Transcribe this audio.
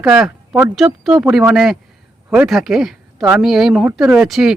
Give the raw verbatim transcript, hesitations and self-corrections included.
পর্যাপ্ত পরিমাণে হয়ে থাকে। তো আমি এই মুহূর্তে রয়েছি।